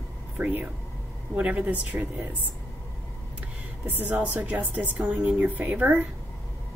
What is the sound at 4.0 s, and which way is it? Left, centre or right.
A woman's voice, right.